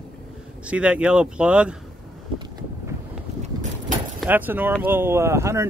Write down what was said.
See that yellow plug? That's a normal 100.